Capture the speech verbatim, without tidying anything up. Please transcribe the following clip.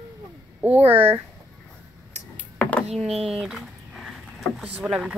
Or you need, this is what I've been